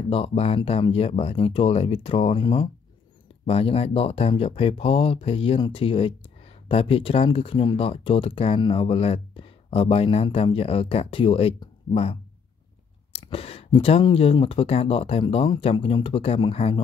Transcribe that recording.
ដកបានតាមរយៈបាទយើងចូល withdraw នេះមកបាទយើងអាចដកតាមរយៈ PayPal, Payeer និង TRX តែភាគច្រើនគឺខ្ញុំដកចូលទៅកាន់ wallet Binance តាមរយៈកាក់ TRX បាទអញ្ចឹងយើងមកធ្វើការដកតែម្ដងចាំខ្ញុំធ្វើការបង្ហាញ។